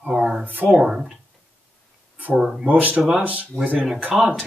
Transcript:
are formed for most of us within a context.